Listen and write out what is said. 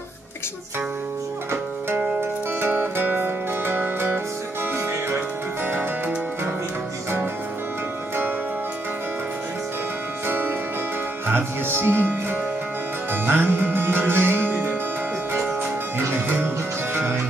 Excellent. Have you seen Amanda Lane in the hill?